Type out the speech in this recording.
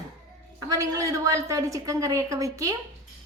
അപ്പോൾ നിങ്ങൾ ഇതുപോലത്തെ ഒരു ചിക്കൻ കറിയൊക്കെ വെക്കുകയും.